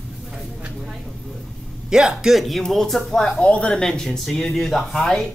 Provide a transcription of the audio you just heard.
Yeah, good. You multiply all the dimensions. So you do the height.